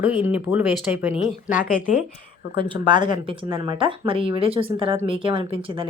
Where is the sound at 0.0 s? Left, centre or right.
Centre.